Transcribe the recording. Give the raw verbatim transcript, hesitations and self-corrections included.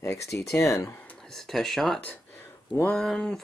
X T ten. This is a test shot. One.